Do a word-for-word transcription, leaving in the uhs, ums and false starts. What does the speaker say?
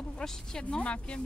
Poprosić jedną? Makiem.